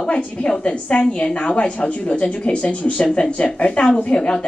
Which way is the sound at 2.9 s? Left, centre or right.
Left.